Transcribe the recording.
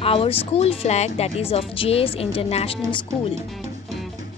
Our school flag, that is of JS International School.